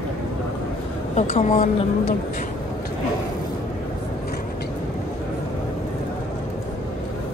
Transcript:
وكمان نضرب.